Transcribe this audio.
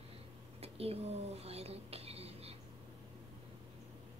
The evil, violent Ken.